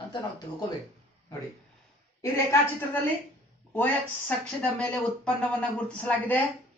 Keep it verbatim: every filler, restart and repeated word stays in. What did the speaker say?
ಅಂತ ನಾವು ತಿಳ್ಕೋಬೇಕು. ನೋಡಿ, ಈ ರೇಖಾಚಿತ್ರದಲ್ಲಿ ಓ ಎಕ್ಸ್ ಅಕ್ಷದ ಮೇಲೆ ಉತ್ಪನ್ನವನ್ನು ಗುರುತಿಸಲಾಗಿದೆ.